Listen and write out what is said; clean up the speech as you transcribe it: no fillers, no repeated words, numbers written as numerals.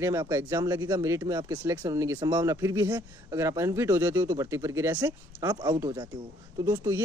में आपका एग्जाम लगेगा, मेरिट में आपके सिलेक्शन होने की संभावना फिर भी है। अगर आप अनफिट हो जाते हो तो भर्ती प्रक्रिया से आप आउट हो जाते हो। तो दोस्तों ये।